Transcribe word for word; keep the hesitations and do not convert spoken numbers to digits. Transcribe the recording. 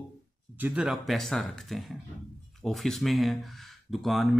जिधर आप पैसा रखते हैं, ऑफिस में है, दुकान में।